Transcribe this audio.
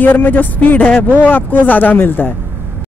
Gear में जो speed है वो आपको ज़्यादा मिलता है।